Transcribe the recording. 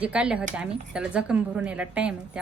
जे काढल्या होत्या आम्ही, त्याला जखम भरून यायला टाईम आहे. त्या.